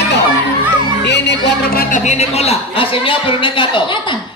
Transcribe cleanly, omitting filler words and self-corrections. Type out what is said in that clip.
Tiene cuatro patas, tiene cola, hace miau, pero no es gato. Gata.